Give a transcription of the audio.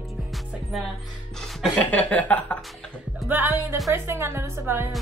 It's like, nah. But I mean, the first thing I noticed about him